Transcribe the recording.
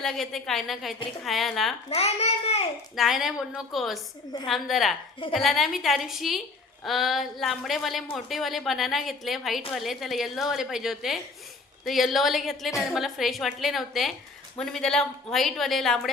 त्याला घेते काय ना काहीतरी खायला. नाही नाही नाही. नाही नाही बोल नकोस, थांब जरा. त्याला ना मी त्या दिवशी लांबडेवाले मोठेवाले बनाना घेतले, व्हाईटवाले. त्याला येल्लोवाले पाहिजे होते, तर येल्लोवाले घेतले ना, मला फ्रेश वाटले नव्हते, म्हणून मी त्याला व्हाईटवाले लांबडे.